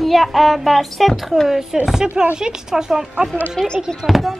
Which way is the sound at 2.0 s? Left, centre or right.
Centre.